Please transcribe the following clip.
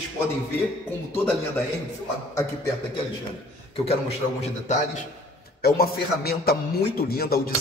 Podem ver como toda a linha da Henry, filma aqui perto aqui, Alexandre, que eu quero mostrar alguns detalhes. É uma ferramenta muito linda, o